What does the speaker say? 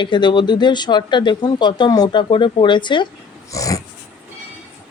রেখে দেবো। দুধের সরটা দেখুন কত মোটা করে পড়েছে।